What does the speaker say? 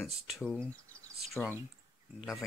It's tall, strong, and loving.